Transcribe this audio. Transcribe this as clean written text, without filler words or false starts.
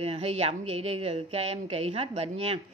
Hy vọng vậy đi rồi cho em trị hết bệnh nha.